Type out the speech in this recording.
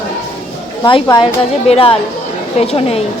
ভাই পায়ের কাছে বেড়াল, পেছনেই।